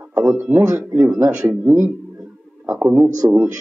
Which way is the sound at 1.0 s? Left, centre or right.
Right.